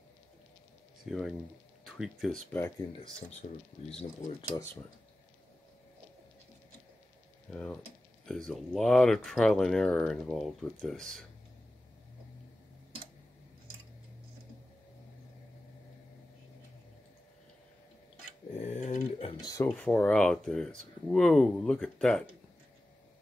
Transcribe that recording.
See if I can tweak this back into some sort of reasonable adjustment. Now, there's a lot of trial and error involved with this. And I'm so far out that it's, whoa, look at that.